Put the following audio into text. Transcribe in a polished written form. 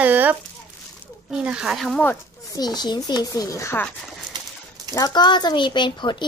Love นี่นะคะทั้งหมด 4 ชิ้น 4 สีค่ะ แล้วก็จะมีเป็น Post